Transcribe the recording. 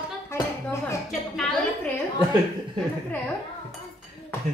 ហើយអ្នកចិត្តហើយ Fruit. Fruit.